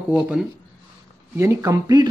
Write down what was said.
को अपन यानी कंप्लीट।